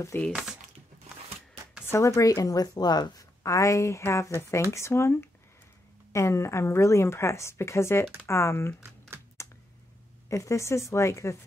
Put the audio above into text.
Of these. Celebrate and with love. I have the thanks one, and I'm really impressed because it, if this is like the